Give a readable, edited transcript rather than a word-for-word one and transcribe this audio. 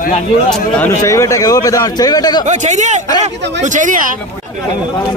నువ్వు చేయి పెట్టకు, పెద్ద చేయి పెట్టకు. నువ్వు చేయి.